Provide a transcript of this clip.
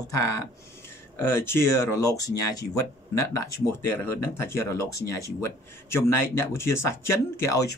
ថាជារលកសញ្ញាជីវិតណា ដាក់ឈ្មោះតេរហឺតហ្នឹងថាជារលកសញ្ញាជីវិត។ ចំណែកអ្នកវិទ្យាសាស្ត្រចិនគេឲ្យ